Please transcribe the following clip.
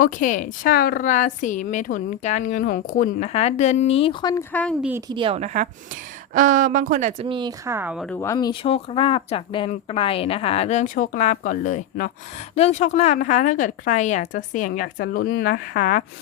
เค ชาวราศีเมถุนการเงินของคุณนะคะ เดือนนี้ค่อนข้างดีทีเดียวนะคะ บางคนอาจจะมีข่าวหรือว่ามีโชคลาภจากแดนไกลนะคะ เรื่องโชคลาภก่อนเลยเนาะเรื่องโชคลาภนะคะ ถ้าเกิดใครอยากจะเสี่ยงอยากจะลุ้นนะคะ